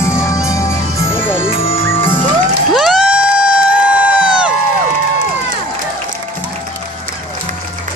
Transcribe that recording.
Hey, buddy.